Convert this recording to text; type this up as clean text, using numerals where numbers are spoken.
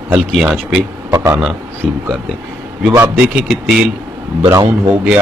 हल्की आंच पे पकाना शुरू कर दें। जब आप देखें कि तेल ब्राउन हो गया।